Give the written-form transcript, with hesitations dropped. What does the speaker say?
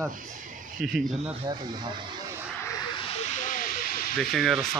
जन्नत है तो यहाँ है। देखें जरा।